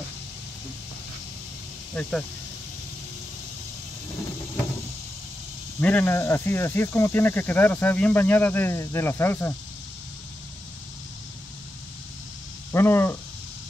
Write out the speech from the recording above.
Ahí está. Miren, así es como tiene que quedar, o sea, bien bañada de la salsa. Bueno,